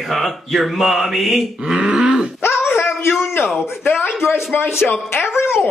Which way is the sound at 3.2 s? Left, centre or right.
Left.